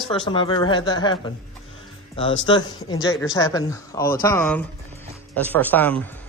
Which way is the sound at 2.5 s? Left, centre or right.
Centre.